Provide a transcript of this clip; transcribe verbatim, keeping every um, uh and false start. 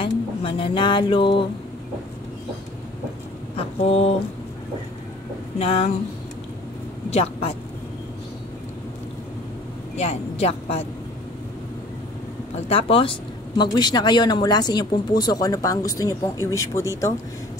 Mananalo ako ng jackpot. Yan, jackpot. Pagtapos, mag-wish na kayo na mula sa inyong pong puso kung ano pa ang gusto nyo pong i-wish po dito.